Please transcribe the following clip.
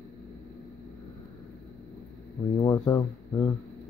Well, you want some? Huh?